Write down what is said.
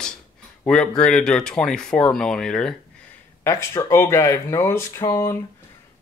We upgraded to a 24 millimeter. Extra ogive nose cone.